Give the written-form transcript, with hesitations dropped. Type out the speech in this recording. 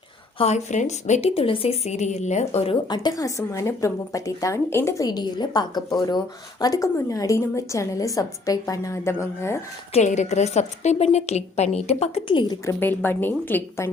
Hi friends, வெட்டி துளசி சீரியலில் ஒரு அட்டகாசமான ப்ரொமோ பற்றி தான் இந்த வீடியோவில் பார்க்க போகிறோம். அதுக்கு முன்னாடி நம்ம சேனலை சப்ஸ்கிரைப் பண்ணாதவங்க கீழே இருக்கிற சப்ஸ்கிரைப் பண்ண கிளிக் பண்ணிவிட்டு பக்கத்தில் இருக்கிற பெல் பட்டனையும் கிளிக் பண்ணி.